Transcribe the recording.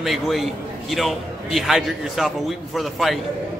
Make weight. You don't dehydrate yourself a week before the fight.